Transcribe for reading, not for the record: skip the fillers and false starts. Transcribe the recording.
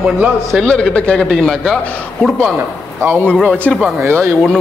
செல்லர்கிட்ட கேட்கட்டிங்கனாக்கா கொடுப்பாங்க, அவங்க கூட வச்சுருப்பாங்க. ஏதாவது ஒன்று.